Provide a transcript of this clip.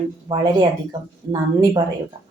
വളരെയധികം നന്ദി പറയുക.